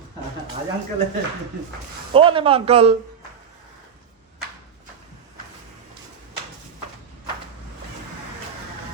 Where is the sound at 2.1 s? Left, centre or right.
Centre.